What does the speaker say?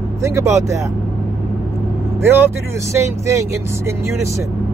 Think about that. They all have to do the same thing in unison.